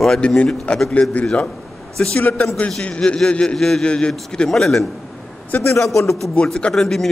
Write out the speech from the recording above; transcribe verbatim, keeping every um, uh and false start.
Dix minutes avec les dirigeants. C'est sur le thème que j'ai j'ai j'ai j'ai j'ai discuté. Ma ne leen, c'est une rencontre de football, c'est quatre-vingt-dix minutes.